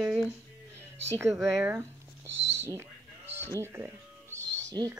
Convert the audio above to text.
Secret rare. Secret. Secret.